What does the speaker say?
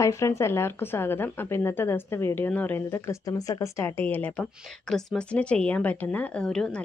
Hi friends, എല്ലാവർക്കും സ്വാഗതം. അപ്പോൾ ഇന്നത്തെ ദിവസത്തെ വീഡിയോ എന്ന് പറയുന്നത് ക്രിസ്മസ് ഒക്കെ സ്റ്റാർട്ട് ചെയ്യല്ലേ. അപ്പം ക്രിസ്മസിന് ചെയ്യാൻ പറ്റുന്ന ഒരു